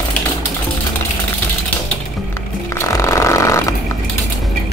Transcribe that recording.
(no speech)